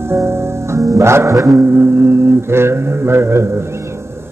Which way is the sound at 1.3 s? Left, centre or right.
Right.